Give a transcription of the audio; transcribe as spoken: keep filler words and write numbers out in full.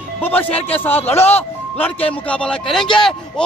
बब्बर शेर के साथ लड़ो, लड़के मुकाबला करेंगे।